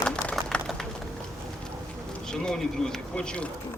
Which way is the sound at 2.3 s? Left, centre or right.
Centre.